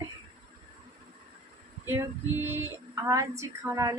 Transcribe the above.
क्योंकि आज खाना।